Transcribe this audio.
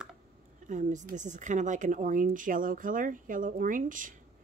This is kind of like an orange yellow color, yellow orange.